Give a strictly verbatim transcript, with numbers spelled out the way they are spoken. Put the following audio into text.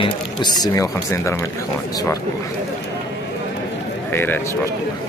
وستمية وخمسين درهم الاخوان، تبارك الله، خيرات تبارك الله.